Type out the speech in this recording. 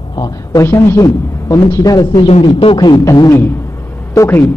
我相信我们其他的师兄弟都可以等你，都可以。